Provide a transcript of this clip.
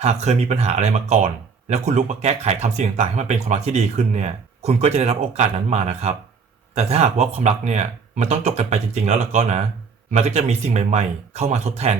หากเคยมีปัญหาอะไรมาก่อน แล้วคุณลุกมาแก้ไขทำสิ่งต่างๆให้มันเป็นความรักที่ดีขึ้นเนี่ย คุณก็จะได้รับโอกาสนั้นมานะครับ แต่ถ้าหากว่าความรักเนี่ยมันต้องจบกันไปจริง ๆ แล้วล่ะก็นะ มันก็จะมีสิ่งใหม่ ๆ เข้ามาทดแทน